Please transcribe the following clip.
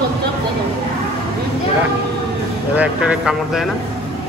এরা একটা কামড় দেয় না।